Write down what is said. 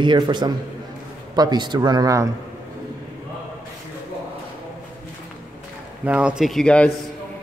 Here for some puppies to run around. Now I'll take you guys.